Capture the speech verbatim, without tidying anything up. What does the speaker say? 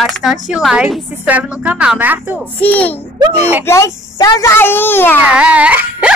Bastante like e se inscreve no canal, né, Arthur? Sim, e deixa seu joinha. É.